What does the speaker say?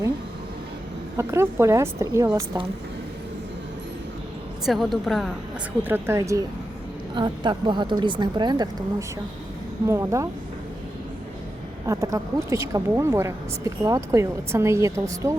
Акрил, поліестер і еластан. Цього добра з хутра Теді так багато в різних брендах, тому що мода. А така курточка, бомбер з підкладкою, це не є толстовка.